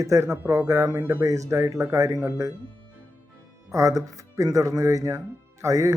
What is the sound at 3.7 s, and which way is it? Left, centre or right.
Speech, right.